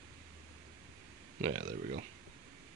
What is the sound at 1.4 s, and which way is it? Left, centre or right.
Speech, right.